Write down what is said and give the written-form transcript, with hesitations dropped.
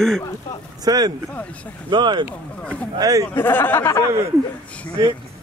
10, 9, 8, 7, 6.